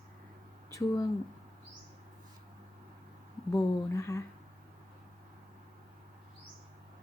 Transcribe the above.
ช่วง โบนะคะ